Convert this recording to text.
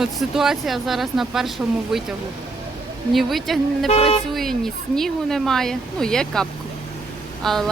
От ситуація зараз на першому витягу. Ні витяг не працює, ні снігу немає. Ну, є капку. Але.